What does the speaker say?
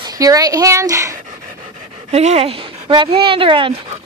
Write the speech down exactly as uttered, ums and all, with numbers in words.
Your right hand. Okay, wrap your hand around.